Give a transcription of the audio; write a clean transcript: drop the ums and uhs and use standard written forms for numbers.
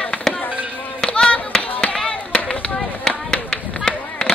Swallowing animals.